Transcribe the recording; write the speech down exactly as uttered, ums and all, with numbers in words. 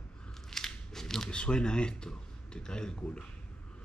Lo que suena esto, te cae de culo.